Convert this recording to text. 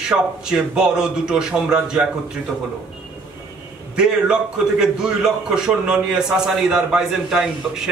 সবচেয়ে বড় দুটো সাম্রাজ্য একত্রিত হলো। 1.5 লক্ষ থেকে 2 লক্ষ সৈন্য নিয়ে সাসানিদ আর বাইজেন্টাইন